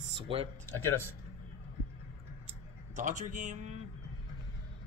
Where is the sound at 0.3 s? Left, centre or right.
Right.